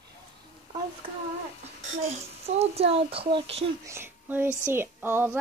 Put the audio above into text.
I've got my full dog collection. Let me see all that.